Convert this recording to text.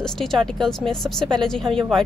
Stitch articles में सबसे पहले जी हम ये वाइट।